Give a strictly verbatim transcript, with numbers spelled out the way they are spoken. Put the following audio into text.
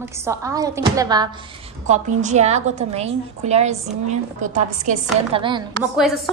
Que só. Ah, eu tenho que levar copinho de água também, colherzinha, que eu tava esquecendo, tá vendo? Uma coisa super